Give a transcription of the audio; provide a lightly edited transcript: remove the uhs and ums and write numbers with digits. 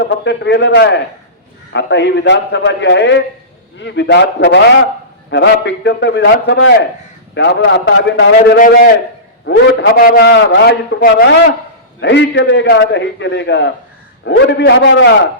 फक्त ट्रेलर आहे. आता ही विधानसभा जी आहे, ही विधानसभा खरा पिक्चर तर विधानसभा आहे. त्यामुळे आता आम्ही नारा दिलेला आहे, वोट हमारा राज तुम्हारा, नहीं चलेगा, नहीं चलेगा. वोट भी हमारा.